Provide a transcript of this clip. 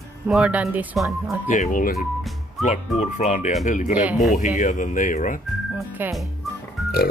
More than this one. Okay. Yeah, well, it's like water flowing downhill. You've got to have more here than there, right? Okay.